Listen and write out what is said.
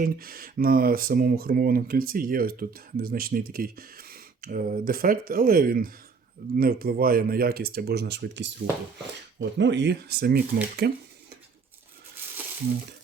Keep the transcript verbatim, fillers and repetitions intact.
На самому хромованому кільці є ось тут незначний такий е, дефект, але він не впливає на якість або ж на швидкість руху. От, ну і самі кнопки. От.